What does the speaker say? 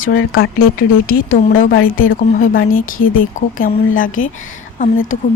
এঁচোড়ের cutlet ready. তোমরাও বাড়িতে এরকমভাবে বানিয়ে খেয়ে দেখো কেমন লাগে। আমাদের তো খুব।